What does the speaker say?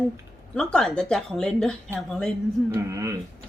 เมื่อก่อนจะแจกของเล่นด้วยแถมของเล่น อืม